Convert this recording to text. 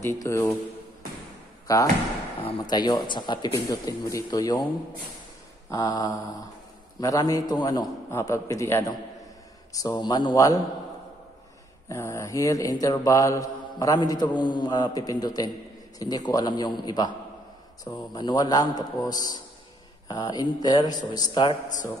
Dito ka magtayo at saka pipindutin mo dito yung marami itong ano, pagpilian, no? So manual, here, interval, marami dito pong pipindutin. Hindi ko alam yung iba. So manual lang, tapos enter, so start, so.